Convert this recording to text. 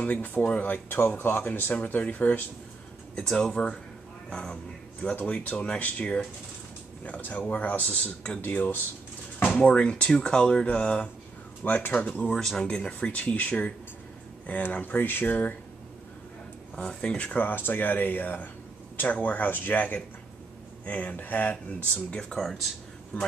Something before like 12 o'clock on December 31st, it's over. You have to wait till next year. You know, Tackle Warehouse, this is good deals. I'm ordering two colored LiveTarget lures, and I'm getting a free t-shirt. And I'm pretty sure, fingers crossed, I got a Tackle Warehouse jacket and hat and some gift cards.